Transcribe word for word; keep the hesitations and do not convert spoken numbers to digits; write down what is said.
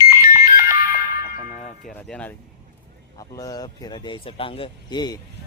आपण अं, फेरा देणार आहे. आपलं फेरा द्यायचं टांग हे.